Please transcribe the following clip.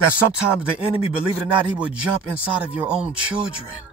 That sometimes the enemy, believe it or not, he will jump inside of your own children.